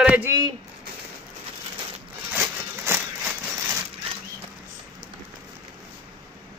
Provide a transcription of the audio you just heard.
है जी।